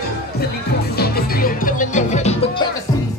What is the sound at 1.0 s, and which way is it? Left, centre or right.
Music, left.